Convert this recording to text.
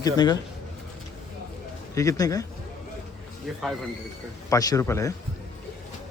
कितने का? हे कितने का है? ये 500 का. 500 रुपयाला आहे.